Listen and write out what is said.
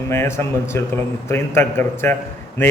സിനിമയെ സംബന്ധിച്ചിടത്തോളം ഇത്രയും തകർച്ച.